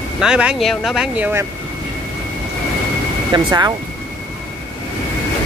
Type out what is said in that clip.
Nói bán nhiêu? Nó bán nhiêu em? 160.